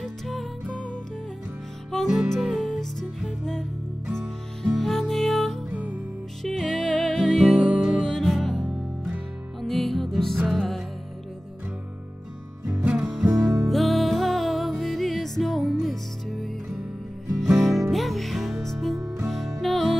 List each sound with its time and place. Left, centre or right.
0.0 s music: centre
2.4 s music: centre
4.6 s music: centre
5.7 s music: centre
6.4 s music: centre
8.0 s music: centre
8.6 s music: centre
9.6 s music: centre
12.7 s music: centre
13.3 s music: centre